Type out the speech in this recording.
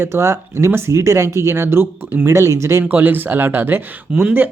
ಅಥವಾ ನಿಮ್ಮ CET ರ್ಯಾಂಕಿಗೆ ಏನಾದರೂ middle engineering colleges allot ಆದರೆ ಮುಂದೆ.